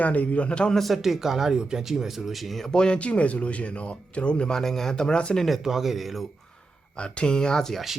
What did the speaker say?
ကနေပြီးတော့2021ကာလတွေကိုပြန်ကြည့်မယ်ဆိုလို့ရှိရင်အပေါ်ယံကြည့်မယ်ဆိုလို့ရှိရင်တော့ကျွန်တော်တို့မြန်မာနိုင်ငံသမ္မတစနစ်နဲ့သွားခဲ့တယ်လို့ထင်ရစရာရှိ။